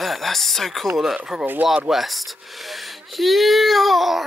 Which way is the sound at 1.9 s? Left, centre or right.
Centre.